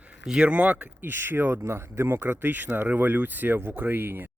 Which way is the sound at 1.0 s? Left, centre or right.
Right.